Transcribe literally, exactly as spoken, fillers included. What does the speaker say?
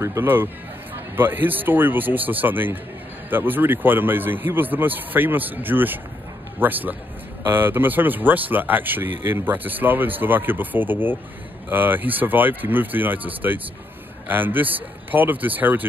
Below. But his story was also something that was really quite amazing. He was the most famous Jewish wrestler. Uh, the most famous wrestler actually in Bratislava, in Slovakia before the war. Uh, he survived, he moved to the United States. And this part of this heritage.